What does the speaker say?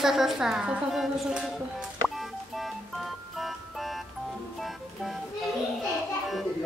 さささ。